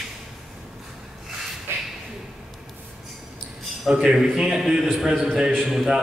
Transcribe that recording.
Okay, we can't do this presentation without